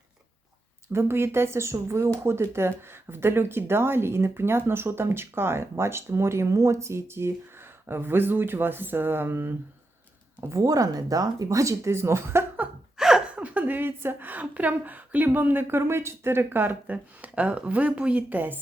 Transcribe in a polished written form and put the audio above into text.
Ви боїтеся, що ви уходите в далекі далі і непонятно, що там чекає. Бачите, море емоцій, ті везуть вас ворони, да? І бачите знову. Подивіться, прям хлібом не корми, чотири карти. Ви боїтеся.